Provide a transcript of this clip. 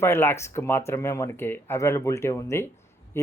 5 ల్యాక్స్కి మాత్రమే మనకి అవైలబిలిటీ ఉంది.